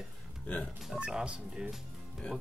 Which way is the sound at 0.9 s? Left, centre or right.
Right.